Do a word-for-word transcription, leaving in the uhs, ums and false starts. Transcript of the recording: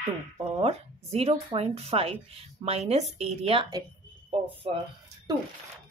two, or zero point five minus area at, of, uh, two.